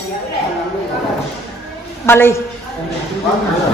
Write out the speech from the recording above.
Bali.